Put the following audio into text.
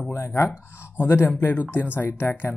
පුළුවන් එකක්. හොඳ ටෙම්ප්ලේට් උත් තියෙන සයිට් එකක්.